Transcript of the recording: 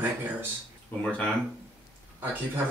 Nightmares. One more time. I keep having.